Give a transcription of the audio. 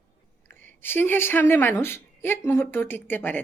সিংহের সামনে মানুষ এক মুহূর্ত টিকতে পারে।